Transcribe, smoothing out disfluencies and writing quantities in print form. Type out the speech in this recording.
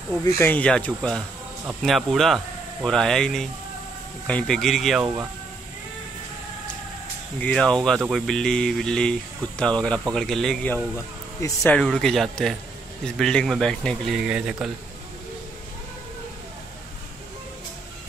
वो भी कहीं जा चुका है, अपने आप उड़ा और आया ही नहीं, कहीं पे गिर गया होगा। गिरा होगा तो कोई बिल्ली बिल्ली कुत्ता वगैरह पकड़ के ले गया होगा। इस साइड उड़ के जाते हैं, इस बिल्डिंग में बैठने के लिए गए थे कल।